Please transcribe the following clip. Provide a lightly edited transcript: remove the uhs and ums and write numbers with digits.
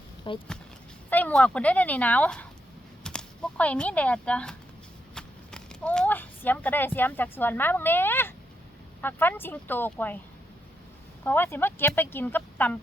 ไป ใส่หมวกคนได้เลยนี่หนาว บ่ค่อยมีแดดจ้ะ โอ้ยเสียมก็ได้เสียมจากสวนมาบางแน่ ผักฟันสิงโตก่อย เพราะว่าสิมาเก็บไปกินกับตำ